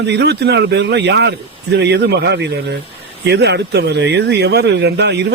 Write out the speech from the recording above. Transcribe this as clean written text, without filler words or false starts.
அந்த 24 பேர்ல யார் இதுல எது மகாவீரர், எது அடுத்தவர், எது எவர்?